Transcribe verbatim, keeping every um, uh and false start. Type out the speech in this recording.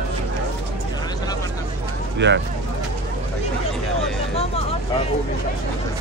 Yes.